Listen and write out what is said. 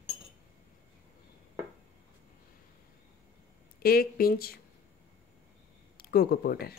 1 pinch cocoa powder.